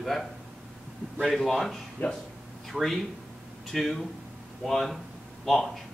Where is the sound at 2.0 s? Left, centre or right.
Left.